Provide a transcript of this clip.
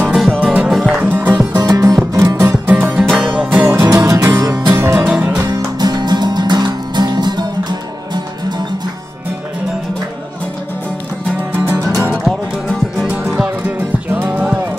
Bordir tig'ing, bordir tikan.